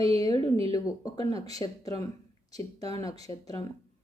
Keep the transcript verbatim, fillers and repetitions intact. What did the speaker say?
ఏడు నిలువు ఒక నక్షత్రం చిత్తా నక్షత్రం.